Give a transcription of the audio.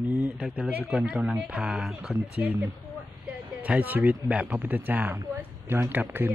นี้ดร.รัศกลกำลังพาคนจีน ใช้ชีวิตแบบพระพุทธเจ้า ย้อนกลับคืน